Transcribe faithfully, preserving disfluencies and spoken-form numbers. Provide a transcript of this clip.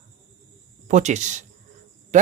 পঁচিশ।